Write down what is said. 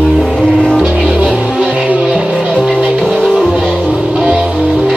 (no speech)